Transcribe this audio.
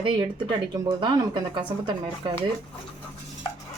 விதையை எடுத்துகிட்டு அடிக்கும்போது தான் நமக்கு அந்த கசப்புத்தன்மை இருக்காது.